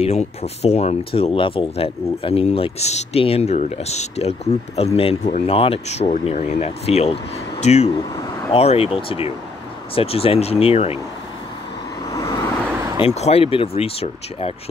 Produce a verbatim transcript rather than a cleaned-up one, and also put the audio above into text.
They don't perform to the level that, I mean, like standard, a, st- a group of men who are not extraordinary in that field do, are able to do, such as engineering and quite a bit of research, actually.